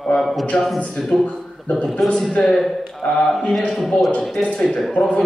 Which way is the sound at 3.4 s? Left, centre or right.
Centre.